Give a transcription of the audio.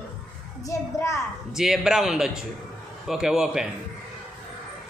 Zebra. Zebra ఉండొచ్చు. Okay, open.